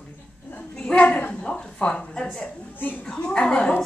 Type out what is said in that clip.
We had a lot of fun with this. Because And they don't.